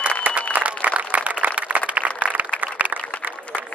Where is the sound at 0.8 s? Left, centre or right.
Right.